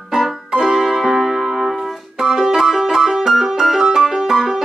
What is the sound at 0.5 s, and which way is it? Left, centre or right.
Music, centre.